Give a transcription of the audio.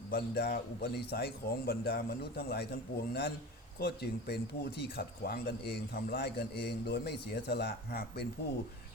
บรรดาอุปนิสัยของบรรดามนุษย์ทั้งหลายทั้งปวงนั้น ก็จึงเป็นผู้ที่ขัดขวางกันเองทำร้ายกันเอง โดยไม่เสียสละหากเป็นผู้